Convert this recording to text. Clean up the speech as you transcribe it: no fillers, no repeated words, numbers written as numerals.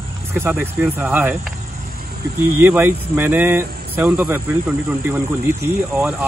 इसके साथ एक्सपीरियंस रहा है, क्योंकि ये बाइक मैंने 7 अप्रैल 2021 को ली थी और।